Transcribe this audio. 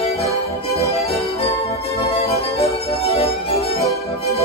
(no speech)